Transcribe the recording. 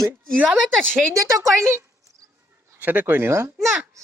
কি হবে তো সেইটা তো কয়নি। সেটা কইনি না? না।